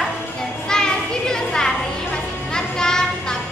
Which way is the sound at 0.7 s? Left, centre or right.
Centre.